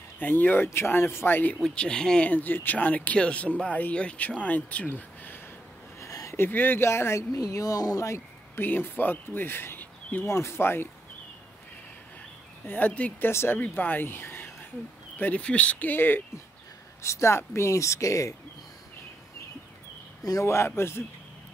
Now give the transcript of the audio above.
And you're trying to fight it with your hands. You're trying to kill somebody. You're trying to... If you're a guy like me, you don't like being fucked with. You want to fight. And I think that's everybody. But if you're scared, stop being scared. You know what happens?